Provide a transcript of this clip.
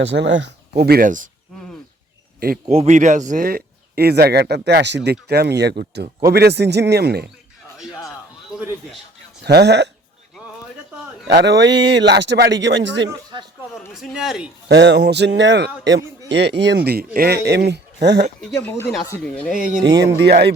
আছে না কবিরাজ, এই কবিরাজে এই জায়গাটাতে আসি দেখতাম ইয়া করতো। কবিরাজ চিনছেন নি আপনি? হ্যাঁ হ্যাঁ, আরে ওই লাস্টে বাড়ি গিয়ে মানছি যে, হ্যাঁ হোসেনার ইয়েন দি এ এম, হ্যাঁ হ্যাঁ, বহুদিন আসিল। Yen the I.